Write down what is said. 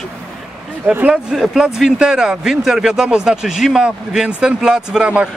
Plac Wintera. Winter wiadomo znaczy zima, więc ten plac w ramach